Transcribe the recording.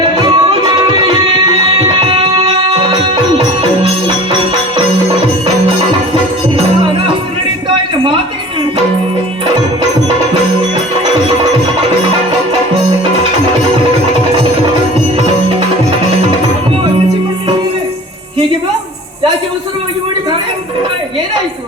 ಅನಾಹುತ ನಡೀತಾ ಇದೆ, ಮಾತಿಗೆ ಅಮ್ಮ, ವಂದಿಸಿಕೊಂಡಿದ್ದೇನೆ. ಹೀಗೆ ಬಾ. ಯಾಕೆ ಅವಸರವಾಗಿ ಓಡಿ ಬಂದೆ? ಏನಾಯಿತು?